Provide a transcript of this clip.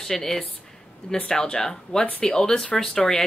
Is nostalgia. What's the oldest first story I